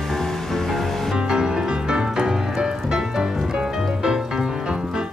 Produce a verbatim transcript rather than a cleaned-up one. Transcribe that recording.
(no speech)